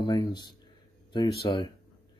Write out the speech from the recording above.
Means do so.